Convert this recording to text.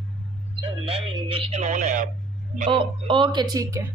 Sir ma'am, ignition on है आप। Okay, ठीक है।